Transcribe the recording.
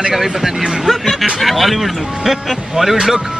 का भी पता नहीं है मेरे को। Hollywood look. Hollywood look.